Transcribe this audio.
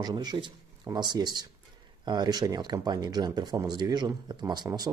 Можем решить. У нас есть решение от компании GM Performance Division, это маслонасос.